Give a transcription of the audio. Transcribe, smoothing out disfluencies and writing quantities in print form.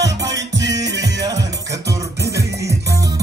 Ka doorbiday.